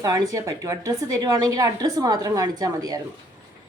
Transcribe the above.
കാണിച്ചേ പറ്റൂ. അഡ്രസ്സ് തരുവാണെങ്കിൽ അഡ്രസ്സ് മാത്രം കാണിച്ചാൽ മതിയായിരുന്നു.